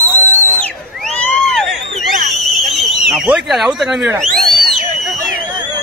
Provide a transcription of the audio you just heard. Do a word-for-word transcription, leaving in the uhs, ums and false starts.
நான் போய்க்கிறேன், அவுத்த கிளம்பிடுறேன்.